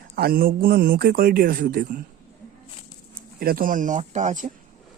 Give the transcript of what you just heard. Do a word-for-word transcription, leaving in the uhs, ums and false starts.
আর নখগুলো, নখের কোয়ালিটিটা শুধু দেখুন। এটা তোমার নটটা আছে।